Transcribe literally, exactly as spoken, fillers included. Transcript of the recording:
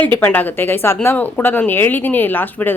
Depend ಆಗುತ್ತೆ guys. ಅದನ್ನ ಕೂಡ ನಾನು ಹೇಳಿದ್ದೀನಿ ಲಾಸ್ಟ್ ವಿಡಿಯೋ.